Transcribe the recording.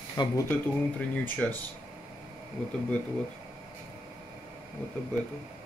Об вот эту внутреннюю часть. Вот об эту вот. Вот об эту.